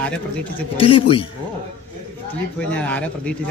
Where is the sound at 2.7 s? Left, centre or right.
Centre.